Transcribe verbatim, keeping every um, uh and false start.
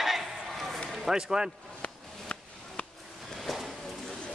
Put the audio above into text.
Nice, Glenn.